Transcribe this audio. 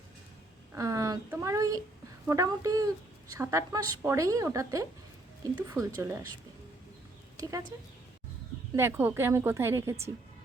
তোমার ওই মোটামুটি 7-8 মাস পরেই ওটাতে কিন্তু ফুল চলে আসবে, ঠিক আছে? দেখো ওকে আমি কোথায় রেখেছি।